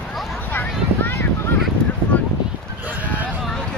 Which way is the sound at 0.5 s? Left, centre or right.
Left.